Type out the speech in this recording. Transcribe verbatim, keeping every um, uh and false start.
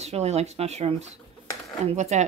Really likes mushrooms. And what that